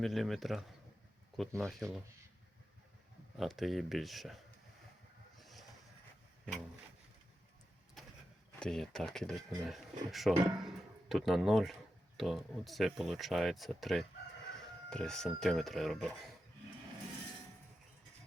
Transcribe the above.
Мм кут нахилу, а тиї більше. Ну, тиї так ідуть вони. Якщо тут на 0, то оце виходить 3 см я робив.